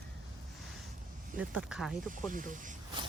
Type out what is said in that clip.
เดี๋ยวตัดขาให้ทุกคนดู